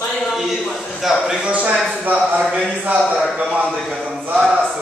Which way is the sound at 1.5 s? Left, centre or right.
Right.